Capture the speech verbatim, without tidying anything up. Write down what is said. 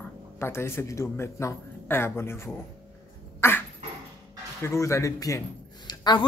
Partagez cette vidéo maintenant et abonnez-vous. Ah, j'espère que vous allez bien. Avant